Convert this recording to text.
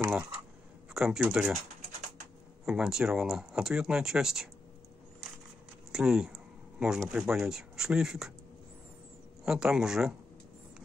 В компьютере вмонтирована ответная часть. К ней можно припаять шлейфик, а там уже.